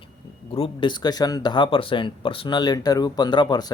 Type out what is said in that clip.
Group discussion 10%, personal interview 15%.